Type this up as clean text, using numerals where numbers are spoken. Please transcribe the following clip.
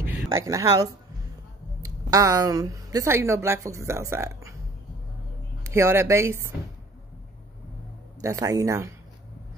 Back in the house. This is how you know black folks is outside. Hear all that bass? That's how you know.